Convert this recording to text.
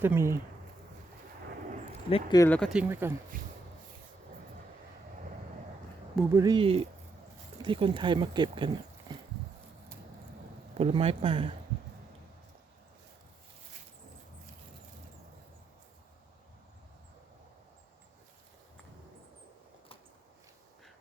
จะมี เล็กเกินแล้วก็ทิ้งไว้ก่อนบลูเบอรี่ ที่คนไทยมาเก็บกัน ผลไม้ป่า